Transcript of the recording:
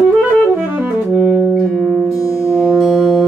(no speech)